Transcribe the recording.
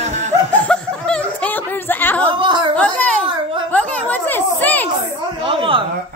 Taylor's out. One more, one more, one more. Okay, what's this? 6. One more.